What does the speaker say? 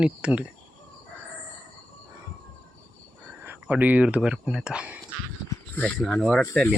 ಇತ್ತುಂಡು ಅಡೀರ್ದು ಬರ್ಪುನೆತ. ನಾನು ಹೊರಟಲ್ಲಿ.